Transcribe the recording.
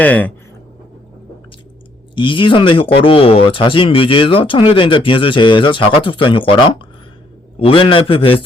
이지선다 효과로 자신 묘지에서 창조된 자 비너스 제외해서 자가특수한 효과랑 500라이프.